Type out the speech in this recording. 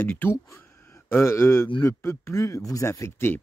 Du tout, ne peut plus vous infecter.